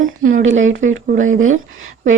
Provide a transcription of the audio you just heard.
ನೋಡಿ, light weight ಕೂಡ ಇದೆ.